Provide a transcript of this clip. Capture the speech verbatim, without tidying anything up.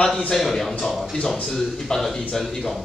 它地震有两种啊，一种是一般的地震，一种。